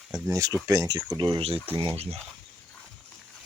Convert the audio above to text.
Одні ступеньки, кудою зайти можна.